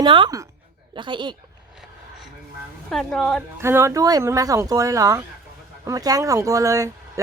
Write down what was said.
น้อง แล้วใครอีก ขนด ธนอสด้วยมันมาสองตัวเลยเหรอ มันมาแกล้งสองตัวเลย